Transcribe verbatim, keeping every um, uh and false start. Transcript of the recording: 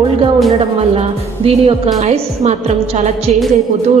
కోల్డ్గా ఉండడం వల్ల దీని యొక్క ఐస్ మాత్రం చాలా చేంజ్ అయిపోతూ.